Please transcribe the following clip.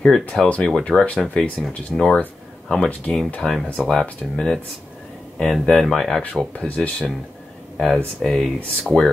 Here it tells me what direction I'm facing, which is north, how much game time has elapsed in minutes, and then my actual position as a square.